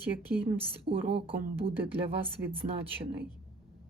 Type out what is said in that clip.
Якимсь уроком буде для вас відзначений.